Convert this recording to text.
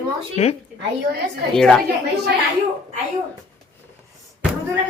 हम्म? येडा. आयु आयु.